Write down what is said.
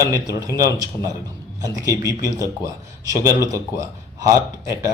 దృఢంగా ఉంచుకున్నారు. అందుకే బీపీలు తక్కువ, షుగర్లు తక్కువ, హార్ట్ అటాక్.